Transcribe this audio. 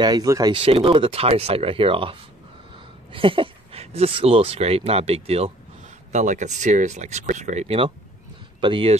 Yeah, look how he's shaving a little bit of the tire side right here off. It's just a little scrape, not a big deal. Not like a serious like scrape, you know? But he is.